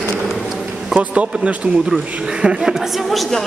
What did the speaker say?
Kosta, opet nešto mudruješ. Ja, pazi, može da.